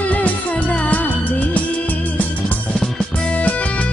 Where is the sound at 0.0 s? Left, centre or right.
Left.